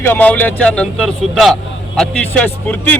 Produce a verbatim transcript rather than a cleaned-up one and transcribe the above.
गमावल्याच्या नंतर सुद्धा अतिशय स्फूर्ती.